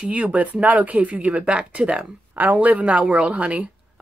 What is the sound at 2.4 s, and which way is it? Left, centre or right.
Speech, right.